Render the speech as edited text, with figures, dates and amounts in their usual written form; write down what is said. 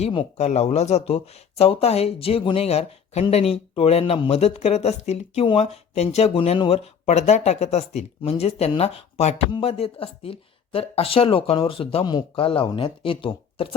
मोक्का लावला जातो. चौथा आहे, जे गुन्हेगार खंडणी टोळ्यांना मदत करत असतील किंवा त्यांच्या गुन्ह्यांवर पडदा टाकत असतील, म्हणजेच त्यांना पाठिंबा देत असतील, तर अशा लोकांवर सुद्धा मोक्का लावण्यात येतो. तर.